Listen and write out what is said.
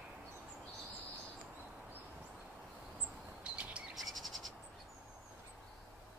(no speech)